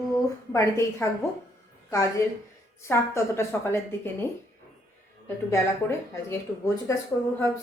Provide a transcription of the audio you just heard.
বাড়িতেই থাকবো, কাজের চাপ ততটা সকালের দিকে নেই, একটু বেলা করে আজকে একটু গোছ গাছ করবো ভাবছি।